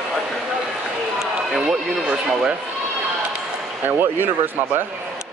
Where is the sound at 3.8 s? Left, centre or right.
Right.